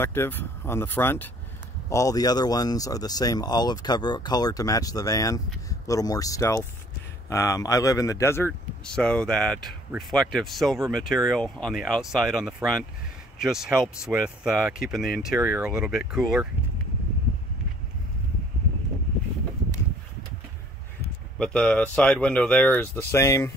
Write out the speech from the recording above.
Reflective on the front. All the other ones are the same olive color to match the van, a little more stealth. I live in the desert, so that reflective silver material on the outside on the front just helps with keeping the interior a little bit cooler. But the side window there is the same.